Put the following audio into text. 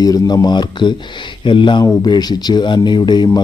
Mark എല്ലാം ഉപേക്ഷിച്ച് അന്നയുടെയും.